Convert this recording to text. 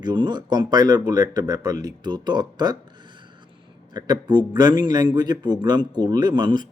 জন্য কম্পাইলার বলে একটা ব্যাপার লিখতে হতো। অর্থাৎ একটা প্রোগ্রামিং ল্যাঙ্গুয়েজে প্রোগ্রাম করলে মানুষ